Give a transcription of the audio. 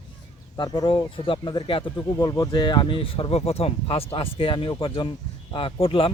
তারপরেও শুধু আপনাদেরকে এতটুকু বলবো যে আমি সর্বপ্রথম ফার্স্ট আজকে আমি উপার্জন করলাম।